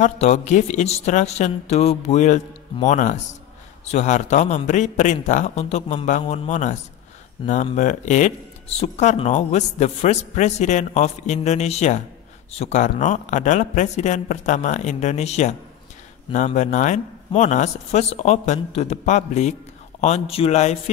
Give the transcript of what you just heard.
Soeharto gave instruction to build Monas. Soeharto memberi perintah untuk membangun Monas. Number 8, Sukarno was the first president of Indonesia. Soekarno adalah presiden pertama Indonesia. Number 9, Monas first opened to the public on July.